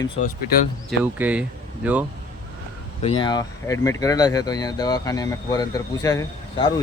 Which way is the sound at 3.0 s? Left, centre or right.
Centre.